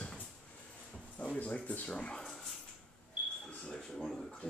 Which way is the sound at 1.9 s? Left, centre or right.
Left.